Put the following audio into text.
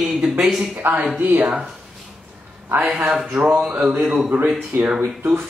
The basic idea, I have drawn a little grid here with two